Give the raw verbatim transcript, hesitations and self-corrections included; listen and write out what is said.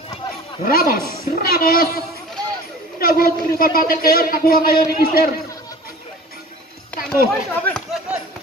Ramos, Ramos. No good, rebound battle ngayon. Nakuha ngayon ni Mister Tango.